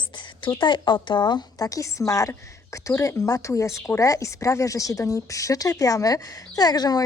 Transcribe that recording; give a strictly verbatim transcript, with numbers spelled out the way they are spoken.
Tutaj oto taki smar, który matuje skórę i sprawia, że się do niej przyczepiamy. Także moi